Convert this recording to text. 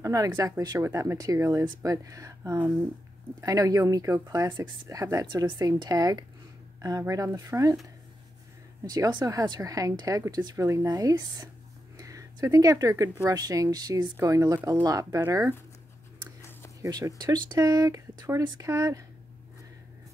I'm not exactly sure what that material is, but I know Yomiko Classics have that sort of same tag right on the front. And she also has her hang tag, which is really nice. So I think after a good brushing, she's going to look a lot better. Here's her tush tag, the tortoise cat.